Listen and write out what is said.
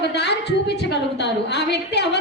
దారి చూపించగలుగుతారు. ఆ వ్యక్తి ఎవరు?